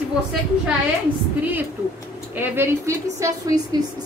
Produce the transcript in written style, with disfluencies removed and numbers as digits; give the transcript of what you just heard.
Você que já é inscrito, verifique se a sua